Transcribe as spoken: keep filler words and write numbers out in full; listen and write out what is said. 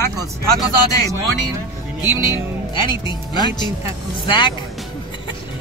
Tacos. Tacos all day. Morning, evening, anything. Lunch, Anything tacos. Snack.